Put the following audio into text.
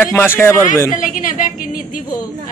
এক মাস খাইয়া পারবেন। কিনা ব্যাগ কিনে দিব।